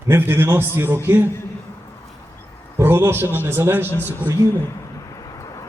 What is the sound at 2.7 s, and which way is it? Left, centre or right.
A man's voice, right.